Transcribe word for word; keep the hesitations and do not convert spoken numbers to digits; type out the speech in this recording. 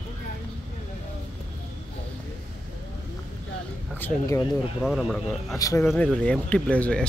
ஆக்சுவலாக இங்கே வந்து ஒரு ப்ரோக்ராம் நடக்கும். ஆக்சுவலாக இது வந்து இது ஒரு எம்டி பிளேஸ்.